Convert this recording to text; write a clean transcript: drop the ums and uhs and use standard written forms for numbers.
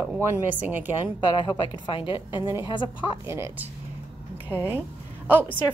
One missing again, but I hope I can find it. And then it has a pot in it. Okay. Oh, Sarah.